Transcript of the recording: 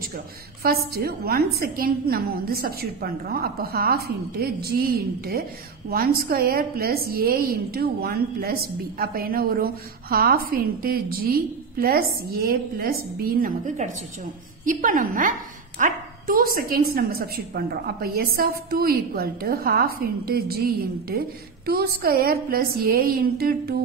First 1 second நம்ம வந்து substitute பண்றோம். அப்போ half into g into 1 square plus a into 1 plus b. அப்போ என்ன வரும்? Half into g plus a plus பின்னு நமக்கு கிடைச்சிச்சோம். இப்போ நம்ம அட் 2 செகண்ட்ஸ் நம்ம சப்ஸ்டியூட் பண்றோம். அப்போ S of 2 equal to half into g into 2 square plus a into 2.